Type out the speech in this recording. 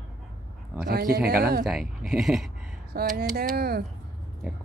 อ๋อ ถ้าคิดให้กำลังใจ ซอยแหน่เด้อ อยาก